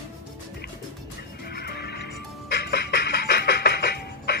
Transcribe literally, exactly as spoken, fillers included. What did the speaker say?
(no speech)